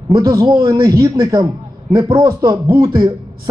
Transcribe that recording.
Ми дозволили негідникам не просто бути.